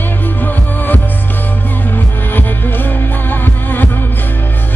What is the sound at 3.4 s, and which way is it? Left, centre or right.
Music, left.